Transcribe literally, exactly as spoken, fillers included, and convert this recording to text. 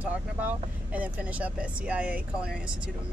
Talking about, and then finish up at C I A, Culinary Institute of America.